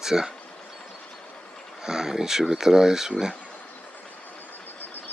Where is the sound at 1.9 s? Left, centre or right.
Centre.